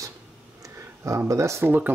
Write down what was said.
But that's the look